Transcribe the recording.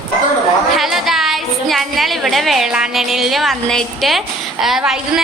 Hello guys, ഞങ്ങളിവിടെ വേളാങ്കണ്ണിയിൽ വന്നിട്ട് വൈകുന്നേരം.